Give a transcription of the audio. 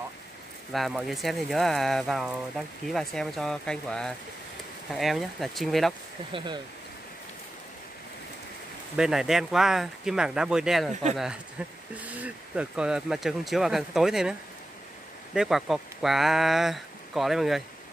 Và mọi người xem thì nhớ là vào đăng ký và xem cho kênh của thằng em nhé, là Trinh Vlog. Bên này đen quá, cái mảng đã bôi đen rồi, còn là rồi còn mặt trời không chiếu vào càng tối thêm nữa. Đây quả cỏ đây mọi người.